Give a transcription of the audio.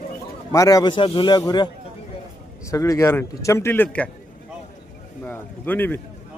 माऱ्या बशा, झुल्या घुऱ्या सगळी गॅरंटी. चमटीलेत काय? दोन्ही बी.